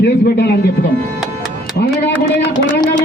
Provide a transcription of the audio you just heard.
Case పెట్టాలని చెప్తాం. అదే కాకుండా కొడంగల్.